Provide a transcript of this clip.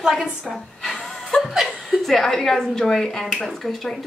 Like and subscribe. So yeah, I hope you guys enjoy, and let's go straight into